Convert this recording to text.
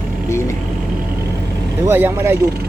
ปีนี้ถือว่ายังไม่ได้หยุด